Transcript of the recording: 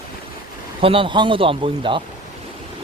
흔한 황어도 안 보입니다.